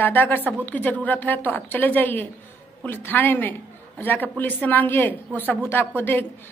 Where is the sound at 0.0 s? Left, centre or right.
Left.